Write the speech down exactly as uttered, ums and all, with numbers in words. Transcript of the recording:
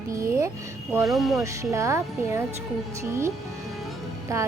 দিয়ে গরম মশলা, পেঁয়াজ কুচি, তার।